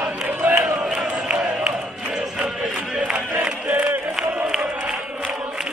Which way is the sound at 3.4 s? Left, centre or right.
Right.